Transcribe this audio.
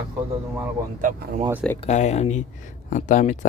दाखवतो तुम्हाला कोणता फार्म हाऊस आहे काय. आणि आता आम्ही.